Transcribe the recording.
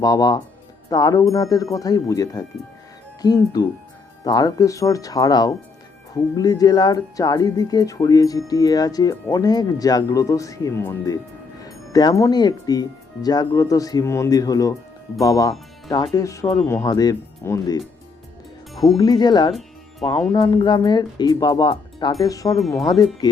বাবা তারকনাথের কথাই বুঝে থাকি, কিন্তু তারকেশ্বর ছাড়াও হুগলি জেলার চারিদিকে ছড়িয়ে ছিটিয়ে আছে অনেক জাগ্রত শিব মন্দির। তেমনই একটি জাগ্রত শিব মন্দির হলো বাবা টাটেশ্বর মহাদেব মন্দির। হুগলি জেলার পাওনান গ্রামের এই বাবা টাটেশ্বর মহাদেবকে।